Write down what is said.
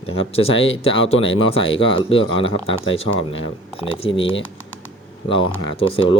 นะครับ จะเอาตัวไหนมาใส่ก็เลือกเอานะครับ ตามใจชอบนะครับแต่ในที่นี้ เราหาตัวเซลโล